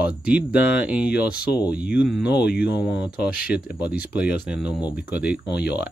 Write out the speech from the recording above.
Deep down in your soul, you know you don't want to talk shit about these players no more because they on your